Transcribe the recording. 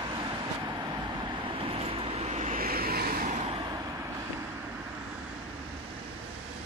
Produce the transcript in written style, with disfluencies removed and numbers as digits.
(no speech)